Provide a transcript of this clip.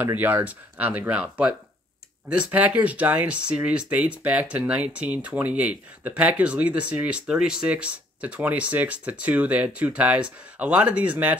Yards on the ground. But this Packers-Giants series dates back to 1928. The Packers lead the series 36-26-2. They had two ties. A lot of these matchups